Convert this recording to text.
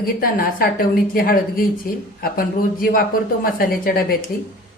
घेताना साठवणीतली हळद घ्यायची, आपण रोज जी वापरतो मसाल्याच्या डब्यातली.